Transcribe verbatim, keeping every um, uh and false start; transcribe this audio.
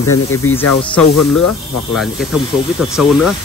Thêm những cái video sâu hơn nữa hoặc là những cái thông số kỹ thuật sâu hơn nữa.